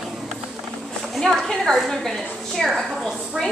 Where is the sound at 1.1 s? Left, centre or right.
Centre.